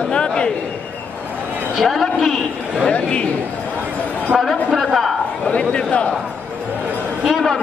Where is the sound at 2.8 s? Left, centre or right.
Left.